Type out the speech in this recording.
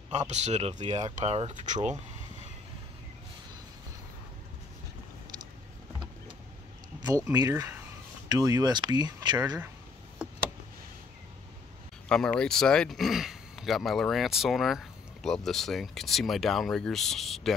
Opposite of the Akpower control. Voltmeter, dual USB charger. On my right side, got my Lowrance sonar. Love this thing. You can see my downriggers